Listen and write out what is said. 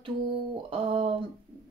To